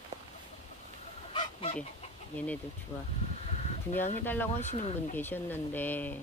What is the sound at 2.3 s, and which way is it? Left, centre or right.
Speech, centre.